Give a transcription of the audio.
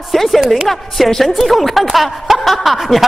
显显灵啊，显神迹给我们看看，哈哈哈！你还。